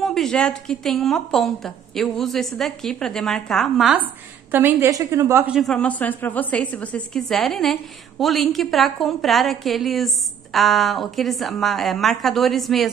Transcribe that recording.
Objeto que tem uma ponta. Eu uso esse daqui para demarcar, mas também deixo aqui no box de informações para vocês, se vocês quiserem, né, o link para comprar aqueles marcadores mesmo.